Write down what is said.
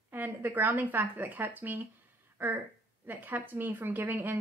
And the grounding factor that kept me from giving in.